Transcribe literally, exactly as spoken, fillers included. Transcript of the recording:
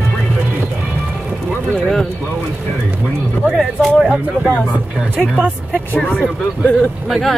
Oh my God. Slow and steady wins the Look at it, it's all the way up to the bus. Take bus pictures. Running a business. Oh my God.